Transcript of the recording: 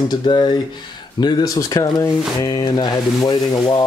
Today, knew this was coming and I had been waiting a while.